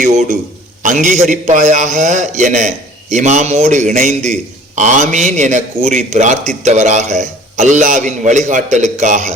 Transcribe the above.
அங்கீகரிப்பாயாக என இமாமோடு இணைந்து ஆமீன் என கூறி பிரார்த்தித்தவராக அல்லாவின் வழிகாட்டலுக்காக.